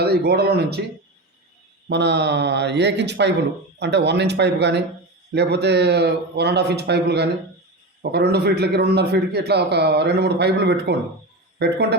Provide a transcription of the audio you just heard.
ఈ గోడలో నుంచి మన ఏకించ్ పైపులు అంటే 1 ఇంచ్ పైపు కానీ లేకపోతే 1.5 ఇంచ్ పైపులు కానీ ఒక 2 ఫీట్లకి 2.5 ఫీట్కి ఇట్లా ఒక 2-3 పైపులు పెట్టుకోండి. పెట్టుకుంటే.